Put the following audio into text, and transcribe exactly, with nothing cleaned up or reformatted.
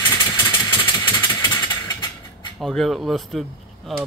I'll get it listed. Uh,